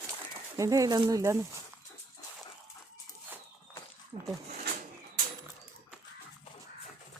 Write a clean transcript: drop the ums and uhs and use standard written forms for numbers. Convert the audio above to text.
എന്റെ കയ്യിലൊന്നും ഇല്ലെന്ന്. ഓക്കെ.